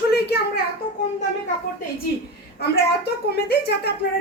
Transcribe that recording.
আসলে কি আমরা এত কম দামে কাপড় দেই? জি, আমরা এত কমে দিই যাতে আপনারা